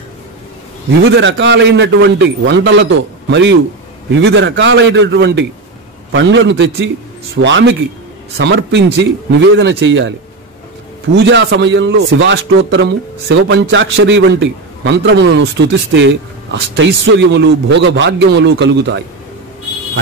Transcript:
వివిధ రకాలైనటువంటి వంటలతో మరియు వివిధ రకాలైనటువంటి పండ్లను తెచ్చి స్వామికి సమర్పించి నివేదన చేయాలి. పూజా సమయంలో శివాష్టోత్తరము, శివపంచాక్షరి వంటి మంత్రములను స్తుతిస్తే అష్టైశ్వర్యములు, భోగభాగ్యములు కలుగుతాయి.